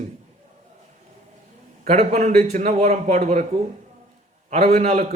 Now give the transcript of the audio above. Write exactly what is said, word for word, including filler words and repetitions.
కడప నుండి చిన్న ఓరంపాడు వరకు అరవై నాలుగు.